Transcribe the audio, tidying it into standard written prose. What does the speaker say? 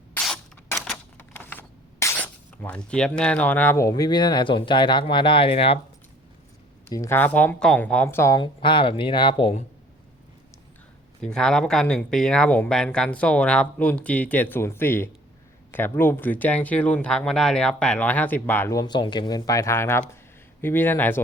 หวานเจี๊ยบแน่นอนนะครับผมพี่ๆท่านไหนสนใจทักมาได้เลยนะครับ สินค้าพร้อมกล่องพร้อมซองผ้าแบบนี้นะครับผม สินค้ารับประกัน 1 ปีนะครับผมแบรนด์กันโซ่นะครับ รุ่น G704 แคปรูปหรือแจ้งชื่อรุ่นทักมาได้เลยครับ 850 บาท รวมส่งเก็บเงินปลายทางนะครับ พี่ๆท่านไหนสน